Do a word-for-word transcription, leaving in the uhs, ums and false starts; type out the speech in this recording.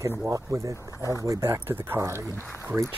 Can walk with it all the way back to the car in great